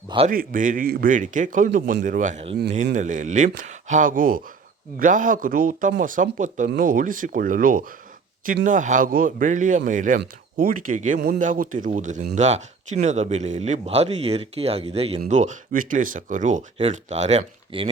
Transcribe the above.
ಭಾರಿ ಬೇಡಿಕೆ ಕಂಡುಬಂದಿರುವ ಹಿನ್ನೆಲೆಯಲ್ಲಿ ಹಾಗೂ ಗ್ರಾಹಕರು ತಮ್ಮ ಸಂಪತ್ತನ್ನು ಉಳಿಸಿಕೊಳ್ಳಲು ಚಿನ್ನ ಹಾಗೂ ಬೆಳ್ಳಿಯ ಮೇಲೆ ಹೂಡಿಕೆಗೆ ಮುಂದಾಗುತ್ತಿರುವುದರಿಂದ ಚಿನ್ನದ ಬೆಲೆಯಲ್ಲಿ ಭಾರಿ ಏರಿಕೆಯಾಗಿದೆ ಎಂದು ವಿಶ್ಲೇಷಕರು ಹೇಳುತ್ತಾರೆ. ಏನೇ.